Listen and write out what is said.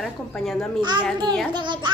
Acompañando a mi día a día.